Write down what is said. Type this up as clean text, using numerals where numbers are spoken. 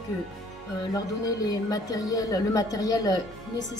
Que leur donner le matériel nécessaire.